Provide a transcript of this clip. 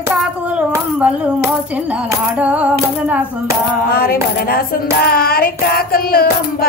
కాకులు అంబలు మోసినాడో మదన సుందారి. మదన సుందారి కాకులు.